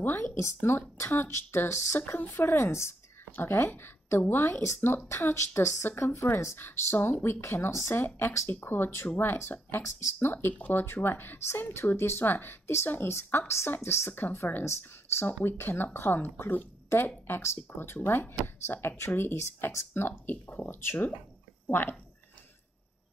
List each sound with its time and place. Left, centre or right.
0.0 s speech: left
0.4 s speech: left
2.0 s speech: left
2.2 s speech: left
3.3 s speech: left
5.9 s speech: left
6.1 s speech: left
17.6 s speech: left